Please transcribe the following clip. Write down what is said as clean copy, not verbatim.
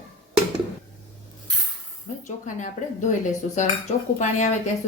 હવે ચોખાને આપણે ધોઈ લઈશું. સરસ ચોખ્ખું પાણી આવે ત્યાં.